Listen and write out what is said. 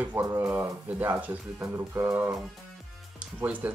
Vor vedea acest clip, pentru că voi sunteți.